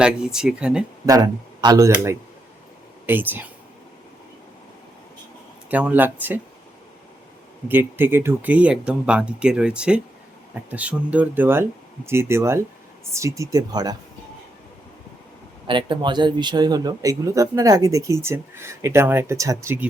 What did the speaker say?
লাগিয়েছি এখানে। দাঁড়ান, আলো জ্বালাই। এই যে, কেমন লাগছে? গেট থেকে ঢুকেই একদম বাঁদিকে রয়েছে একটা সুন্দর দেওয়াল, যে দেওয়াল স্মৃতিতে ভরা। আর একটা মজার বিষয় হলো, এগুলো তো আপনারা আগে দেখেইছেন, এটা আমার একটা ছাত্রী।